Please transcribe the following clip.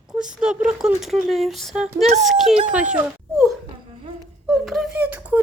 Кусь добре контролює все. Не скіпаю. О, привіт.